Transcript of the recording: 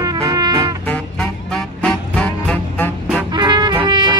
(no speech)